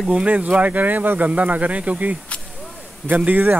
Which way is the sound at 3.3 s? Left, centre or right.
Right.